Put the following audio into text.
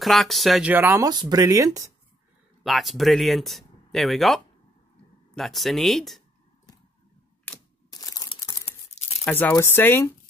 Crack Sergio Ramos. Brilliant. That's brilliant. There we go. That's a need. As I was saying,